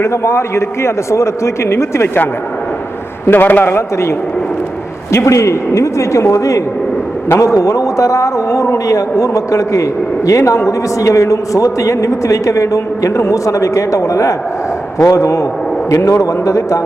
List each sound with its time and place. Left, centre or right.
0.0 s a man's voice: left
3.2 s a man's voice: left
3.7 s a man's voice: left
5.1 s a man's voice: left